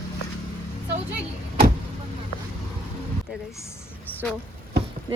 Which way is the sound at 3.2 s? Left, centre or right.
Centre.